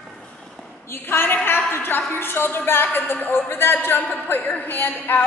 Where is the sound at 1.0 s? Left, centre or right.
Left.